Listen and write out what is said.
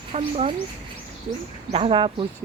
한번 좀 나가 보시.